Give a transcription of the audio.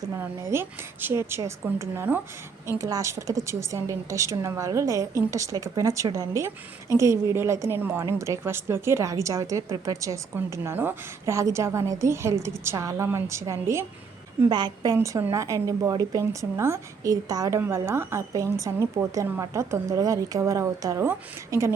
అనేది షేర్ చేసుకుంటున్నాను. ఇంకా లాస్ట్ వరకు అయితే చూసేయండి ఇంట్రెస్ట్ ఉన్న వాళ్ళు, ఇంట్రెస్ట్ లేకపోయినా చూడండి. ఇంకా ఈ వీడియోలో అయితే నేను మార్నింగ్ బ్రేక్ఫాస్ట్లోకి రాగి జావ అయితే ప్రిపేర్ చేసుకుంటున్నాను. రాగి జావ అనేది హెల్త్కి చాలా మంచిదండి. బ్యాక్ పెయిన్స్ ఉన్నా and body pains ఉన్నా ఇది తాగడం వల్ల ఆ పెయిన్స్ అన్నీ పోతాయి అనమాట, తొందరగా రికవర్ అవుతారు. ఇంకా.